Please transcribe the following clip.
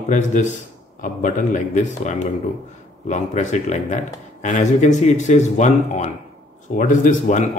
Press this up button like this. So I'm going to long press it like that. And as you can see, it says 1 on. So what is this 1